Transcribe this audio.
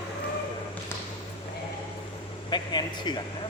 แบ็คแฮนด์เฉือนนะ